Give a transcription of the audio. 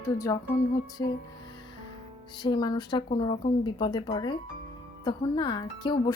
তো যখন হচ্ছে সেই মানুষটা কোনো রকম বিপদে পড়ে, তখন না কেউ বসে।